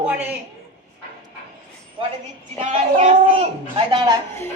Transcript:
পরে পরে দিচ্ছি, দাঁড়া নিয়ে আসি। আয় দাঁড়া।